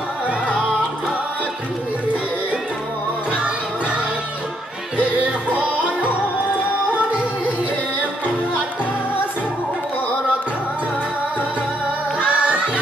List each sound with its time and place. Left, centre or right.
3.3 s music: right
12.2 s music: right